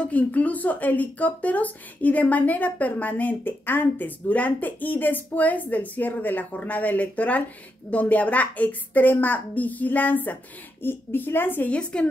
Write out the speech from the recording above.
Que incluso helicópteros y de manera permanente antes, durante y después del cierre de la jornada electoral, donde habrá extrema vigilancia. Y es que